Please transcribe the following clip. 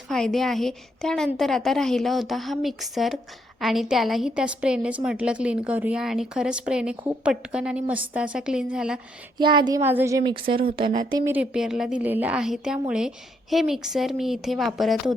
फायदे आहे. त्यानंतर आता राहिला होता हा मिक्सर आणि त्यालाही त्या स्प्रेनेच म्हटलं क्लीन करूया आणि खरंच स्प्रेने खूप पटकन आणि मस्त असा क्लीन झाला. याआधी माझं जे मिक्सर होतं ना, ते मी रिपेअरला दिलेलं आहे, त्यामुळे हे मिक्सर मी इथे वापरत होते.